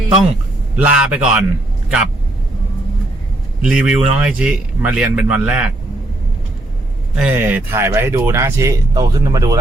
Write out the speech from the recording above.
ต้องลาไปก่อนกับ รีวิวน้องไอชิมาเรียนเป็นวันแรก เอ้ถ่ายไว้ให้ดูนะชิโตขึ้นมาดู.